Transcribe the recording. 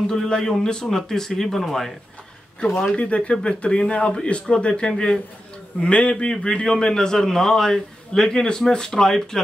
अल्हम्दुलिल्लाह ये 1929 ही बनवाए हैं। क्वालिटी देखे बेहतरीन है। अब इसको देखेंगे, मैं भी वीडियो में नजर ना आए, लेकिन इसमें स्ट्राइप।